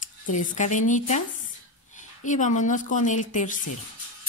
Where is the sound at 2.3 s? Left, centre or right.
Left.